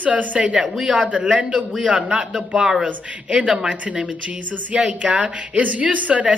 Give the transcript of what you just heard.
Sir, say that we are the lender, we are not the borrowers. In the mighty name of Jesus. Yea, God. It's you, sir, that